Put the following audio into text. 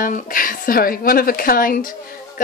Sorry, one of a kind.